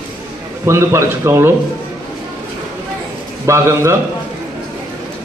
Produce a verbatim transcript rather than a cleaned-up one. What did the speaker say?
పొందుపరచడంలో భాగంగా.